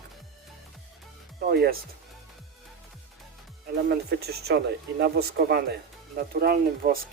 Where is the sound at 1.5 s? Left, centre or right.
Right.